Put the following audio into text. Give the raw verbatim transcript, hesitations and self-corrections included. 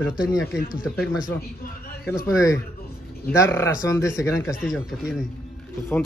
Pirotecnia aquí en Tultepec, maestro. ¿Qué nos puede dar razón de ese gran castillo que tiene? Pues fue un